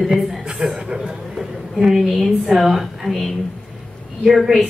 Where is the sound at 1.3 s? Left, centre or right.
Centre.